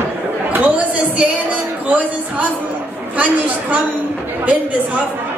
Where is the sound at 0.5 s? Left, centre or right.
Right.